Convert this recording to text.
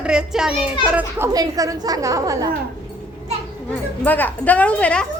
Dress छान आहे, खरंच कमेंट करून सांगा आम्हाला. बघा, जवळ उभे राहा.